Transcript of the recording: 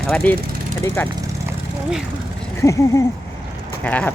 สวัสดีสวัสดีก่อน ครับ